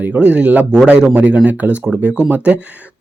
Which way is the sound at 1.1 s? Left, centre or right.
Right.